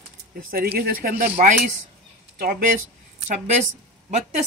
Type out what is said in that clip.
इस तरीके से इसके अंदर 22, 24, 26, 32।